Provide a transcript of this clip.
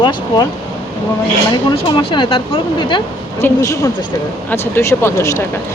Wash ফল, মানে কোনো সমস্যা নাই, তারপরেও কিন্তু এটা 250 টাকা। আচ্ছা, 250 টাকা।